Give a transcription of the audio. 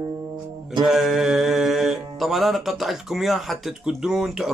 ري. طبعا أنا قطعت لكم إياها حتى تقدرون تعرفون.